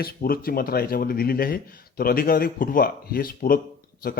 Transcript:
स्फुरदची मात्रा याच्यामध्ये दिलेली आहे. तर अधिकाधिक फुटवा हे स्फुरदचं.